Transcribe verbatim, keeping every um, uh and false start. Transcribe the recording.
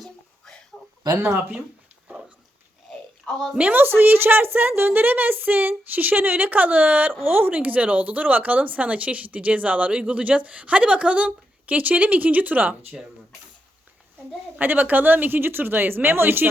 Ben ne yapayım? Ağzına Memo suyu içersen döndüremezsin. Şişen öyle kalır. Oh ne güzel oldu. Dur bakalım sana çeşitli cezalar uygulayacağız. Hadi bakalım geçelim ikinci tura. İçerim ben. Hadi hadi. Hadi bakalım ikinci turdayız. Memo üçüncü.